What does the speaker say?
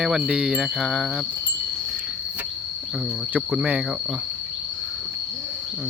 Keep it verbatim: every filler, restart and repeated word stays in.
วันดีนะครับ เออจุบคุณแม่เขาอ๋อ